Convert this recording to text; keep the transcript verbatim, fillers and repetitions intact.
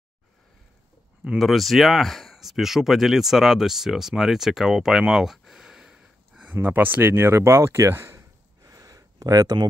Друзья, спешу поделиться радостью. Смотрите, кого поймал на последней рыбалке. Поэтому